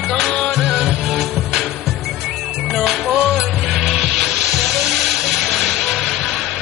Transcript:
Gonna no more.